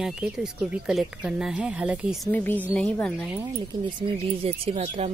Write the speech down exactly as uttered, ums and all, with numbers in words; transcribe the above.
के, तो इसको भी कलेक्ट करना है। हालांकि इसमें बीज नहीं बन रहे हैं, लेकिन इसमें बीज अच्छी मात्रा में।